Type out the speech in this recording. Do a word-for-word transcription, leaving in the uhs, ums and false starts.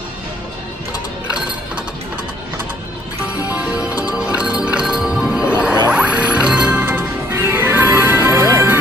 Come on, bro.